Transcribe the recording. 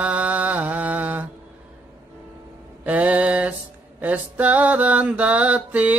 Es está dando.